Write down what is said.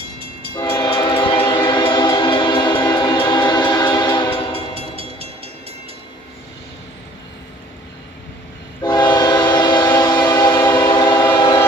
(no speech)